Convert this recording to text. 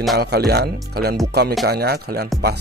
Kalian buka mikanya, kalian